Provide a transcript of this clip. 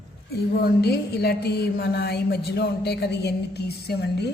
ఇదిగోండి, ఇలాంటి మన ఈ మధ్యలో ఉంటాయి కదా, ఇవన్నీ తీసామండి.